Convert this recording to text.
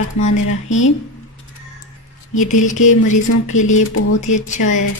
रहीम। ये दिल के मरीज़ों के लिए बहुत ही अच्छा है।